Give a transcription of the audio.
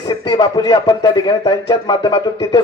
सिद्धी बापूजी आपण त्या ठिकाणी त्यांच्याच माध्यमातून तिथे.